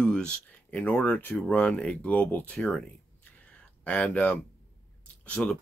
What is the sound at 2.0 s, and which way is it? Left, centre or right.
Speech, left.